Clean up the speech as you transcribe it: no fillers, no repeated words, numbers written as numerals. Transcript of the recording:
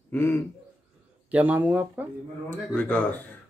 क्या नाम हुआ आपका? विकास।